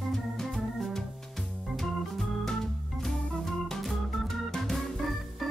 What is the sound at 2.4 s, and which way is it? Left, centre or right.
Organ, centre.